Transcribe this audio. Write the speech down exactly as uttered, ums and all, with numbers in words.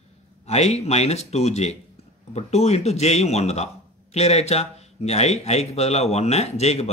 I minus two J. அப்போ two into ஜேயும் ஒன்று தான். கிளியர் ஆயிடுச்சா? இங்கே ஐ, ஐக்கு பதிலாக ஒன்று, ஜேக்கு.